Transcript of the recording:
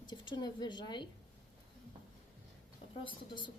Dziewczyny wyżej. Po prostu do